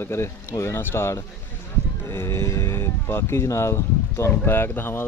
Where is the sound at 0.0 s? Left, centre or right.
Left.